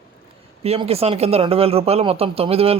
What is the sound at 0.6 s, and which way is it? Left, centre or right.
Speech, right.